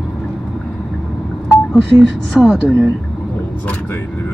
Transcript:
Hafif sağa dönün. Ama o uzakta 51.